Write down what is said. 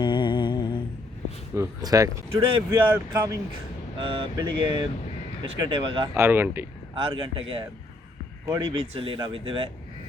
ಸಾಕು. Today we are coming. ಬೆಳಿಗ್ಗೆ ಎಷ್ಟು ಗಂಟೆ ಇವಾಗ? 6 ಗಂಟೆ. 6 ಗಂಟೆಗೆ ಕೋಡಿ ಬೀಚಲ್ಲಿ ನಾವಿದ್ದೇವೆ.